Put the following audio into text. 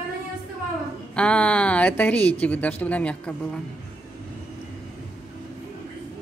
Она не остывала. А, это греете вы, да, чтобы она мягкая была.